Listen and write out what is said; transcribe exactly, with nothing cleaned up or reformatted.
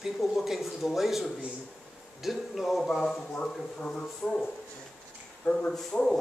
People looking for the laser beam didn't know about the work of Herbert Fröhlich. Herbert Fröhlich.